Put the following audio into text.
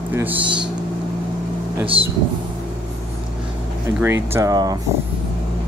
This is a great.